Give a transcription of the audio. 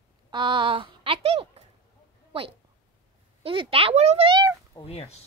I think, wait, is it that one over there? Oh, yes.